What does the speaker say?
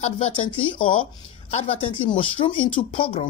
Advertently or advertently mushroom into pogrom.